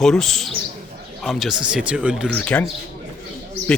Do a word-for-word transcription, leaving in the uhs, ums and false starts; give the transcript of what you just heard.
Horus amcası Set'i öldürürken.